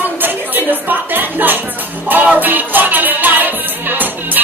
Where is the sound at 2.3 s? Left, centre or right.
Right.